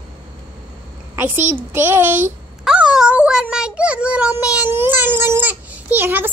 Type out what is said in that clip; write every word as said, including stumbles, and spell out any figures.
I saved the day. Oh, what my good little man. Here, have a